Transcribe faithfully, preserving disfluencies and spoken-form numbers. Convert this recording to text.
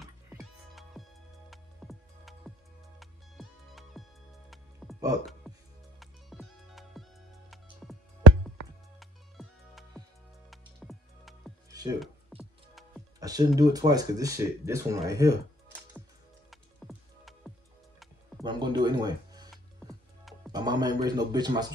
Fuck. Shit. I shouldn't do it twice because this shit, this one right here. But I'm gonna do it anyway. My mama ain't raised no bitch in my.